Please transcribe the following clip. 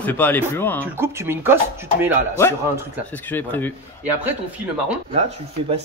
Fais pas aller plus loin. Hein. Tu le coupes, tu mets une cosse, tu te mets là, sur un truc là. C'est ce que j'avais prévu. Et après, ton fil marron, là, tu le fais passer.